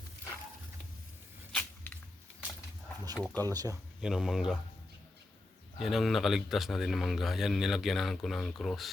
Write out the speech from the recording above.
Masukal na siya. Yan ang mangga. Yan ang nakaligtas natin ng mangga. Yan, nilagyan na ko ng cross.